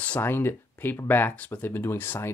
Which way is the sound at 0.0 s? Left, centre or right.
Left.